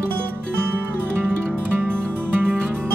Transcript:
(no speech)